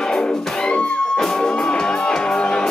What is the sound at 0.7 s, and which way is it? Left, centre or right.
Music, left.